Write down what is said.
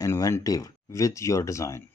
inventive with your design.